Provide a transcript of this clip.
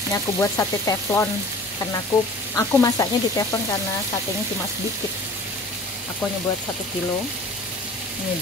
Ini aku buat sate teflon karena aku masaknya di teflon karena satenya cuma sedikit. Aku hanya buat 1 kilo. Ini.